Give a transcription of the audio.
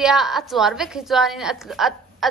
A chuar vek hi chuanin a.